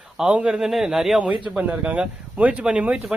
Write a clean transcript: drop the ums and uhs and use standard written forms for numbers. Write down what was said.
அவங்க இருந்துன்னு நிறைய முயற்சி பண்ணிருக்காங்க. முயற்சி பண்ணி முயற்சி பண்ணி.